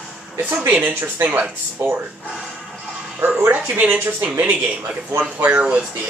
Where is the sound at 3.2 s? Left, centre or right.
Right.